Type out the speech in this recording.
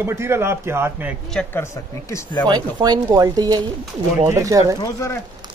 Material आपके हाथ में चेक कर सकते हैं किस लेवल का फाइन क्वालिटी है ये बॉर्डर शेयर है। ट्राउजर है।